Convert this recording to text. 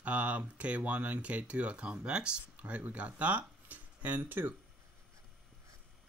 K1 and K2 are convex, right? We got that. And 2.